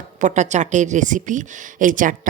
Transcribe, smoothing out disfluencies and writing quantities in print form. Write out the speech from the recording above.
চটপটা চাটের রেসিপি। এই চাটটা।